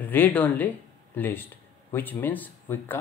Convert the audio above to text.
Read-only list, which means we